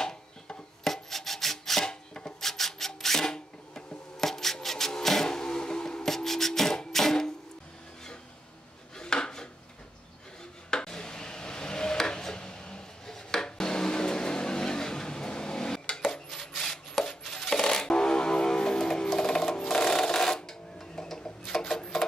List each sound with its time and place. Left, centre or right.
0.0 s rub: centre
4.2 s vehicle: centre
8.9 s dishes: centre
10.7 s a sound: centre
16.3 s coin: centre
19.1 s music: centre
21.2 s a sound: centre